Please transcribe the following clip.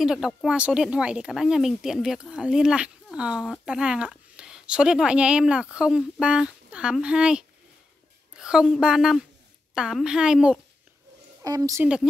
Xin được đọc qua số điện thoại để các bác nhà mình tiện việc liên lạc đặt hàng ạ. Số điện thoại nhà em là 0382 035 821. Em xin được.